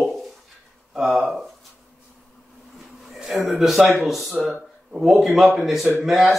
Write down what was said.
And the disciples woke him up and they said,